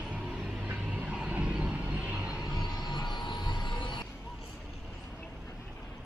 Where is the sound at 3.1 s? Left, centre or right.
Left.